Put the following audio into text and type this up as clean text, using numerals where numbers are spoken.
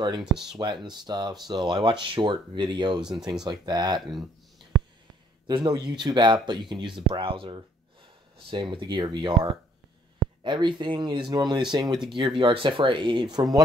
Starting to sweat and stuff, so I watch short videos and things like that. And there's no YouTube app, but you can use the browser. Same with the GearVR. Everything is normally the same with the GearVR, except for from what